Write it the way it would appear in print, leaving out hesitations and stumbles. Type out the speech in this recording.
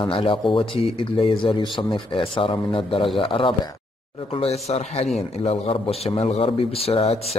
على قوته، إذ لا يزال يصنف إعصارا من الدرجة الرابعة. يتحرك الإعصار حاليا إلى الغرب والشمال الغربي بسرعة.